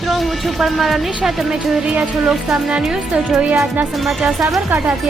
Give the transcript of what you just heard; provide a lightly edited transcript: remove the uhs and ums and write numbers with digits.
મિત્રો, હું છું પરમાર અનિશા. તમે જોઈ રહ્યા છો લોક સામના ન્યૂઝ. તો જોઈએ આજના સમાચાર સાબરકાંઠાથી.